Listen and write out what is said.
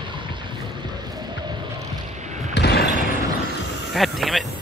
God damn it.